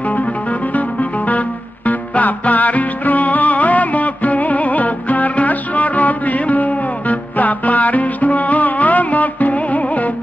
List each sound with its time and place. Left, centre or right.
0.0 s music: left